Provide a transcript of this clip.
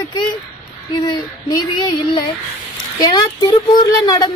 இது நீதியே இல்லை. ஏன்னா திருப்பூர்ல நடந்த